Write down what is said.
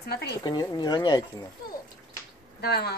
Смотри. Только не роняйте. Давай, мама.